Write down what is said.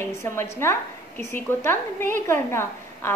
नहीं समझना, किसी को तंग नहीं करना।